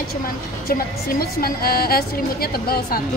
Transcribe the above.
Cuman selimutnya tebal satu.